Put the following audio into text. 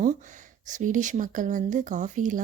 Swedish மக்கள் வந்து coffee.